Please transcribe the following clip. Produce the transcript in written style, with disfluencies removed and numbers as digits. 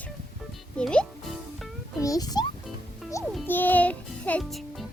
9, 8 і 10.